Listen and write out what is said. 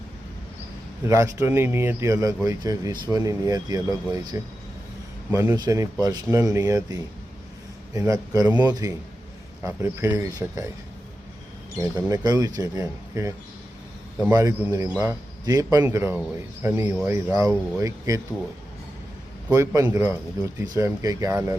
રાષ્ટ્રની નિયતિ અલગ હોય છે, વિશ્વની નિયતિ અલગ હોય છે. મનુષ્યની પર્સનલ નિયતિ એના કર્મોથી આપણે ફેરવી શકાય છે. મેં તમને કહ્યું છે તેમ કે તમારી કુંડળીમાં જે પણ ગ્રહ હોય, શનિ હોય, રાહુ હોય, કેતુ હોય, કોઈ પણ ગ્રહ, જ્યોતિષો એમ કહે કે આ.